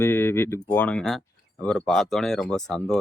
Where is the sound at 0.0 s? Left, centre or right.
Centre.